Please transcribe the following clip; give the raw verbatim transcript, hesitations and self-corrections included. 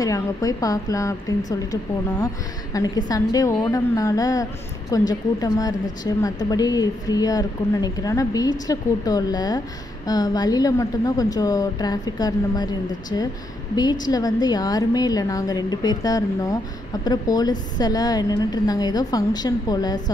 சரி அங்கே போய் பார்க்கலாம் அப்படின்னு சொல்லிட்டு போனோம். அன்றைக்கி சண்டே ஓணம்னால கொஞ்சம் கூட்டமாக இருந்துச்சு. மற்றபடி ஃப்ரீயாக இருக்கும்னு நினைக்கிறேன். ஆனால் பீச்சில் கூட்டம் இல்லை, வழியில் மட்டும்தான் கொஞ்சம் டிராஃபிக்காக இருந்த மாதிரி இருந்துச்சு. பீச்சில் வந்து யாருமே இல்லை, நாங்கள் ரெண்டு பேர் தான் இருந்தோம். அப்புறம் போலீஸ் எல்லாம் நின்றுட்டு இருந்தாங்க, ஏதோ ஃபங்க்ஷன் போல். ஸோ.